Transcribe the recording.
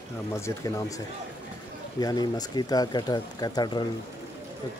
मस्जिद के नाम से, यानी मस्कीता कैथेड्रल।